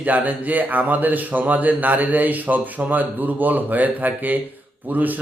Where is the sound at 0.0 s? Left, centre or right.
Right.